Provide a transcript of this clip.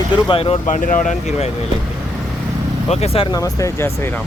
ఇద్దరు by road బండి రావడానికి 25,000 అయితే. ఓకే సార్, నమస్తే, జై శ్రీరామ్.